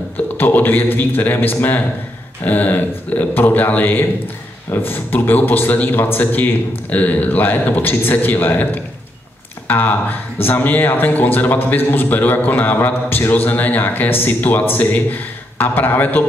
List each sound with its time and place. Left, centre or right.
0.4 s speech: left